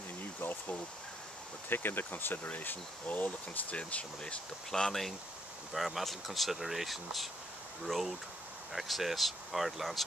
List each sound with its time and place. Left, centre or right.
0.4 s a sound: left
1.7 s speech: left
4.6 s speech: centre